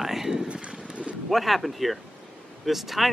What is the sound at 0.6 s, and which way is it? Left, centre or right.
Vehicle, right.